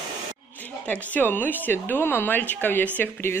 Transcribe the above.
Так, все, мы все дома, мальчиков я всех привезла.